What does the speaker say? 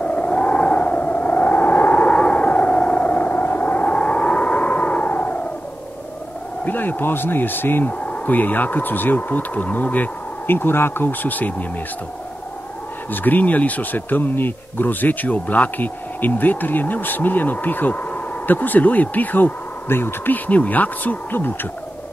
Bila je pozna jesen, ko je Jakec vzel pot pod noge in korakal v sosednje mesto. Zgrinjali so se temni, grozeči oblaki in veter je neusmiljeno pihal, tako zelo je pihal, da je odpihnil Jakcu klobuček.